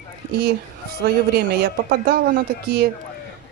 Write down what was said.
И в свое время я попадала на такие.